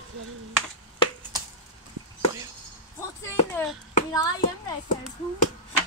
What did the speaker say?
Prøv at se min egen hjemmelavet kalkun.